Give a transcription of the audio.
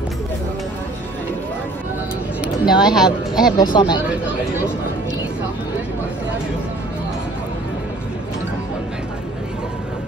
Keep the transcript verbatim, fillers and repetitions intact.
No, I have I have balsamic.